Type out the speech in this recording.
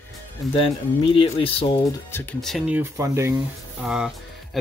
And then immediately sold to continue funding. At